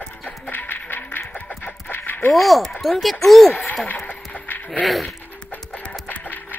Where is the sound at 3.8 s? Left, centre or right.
Left.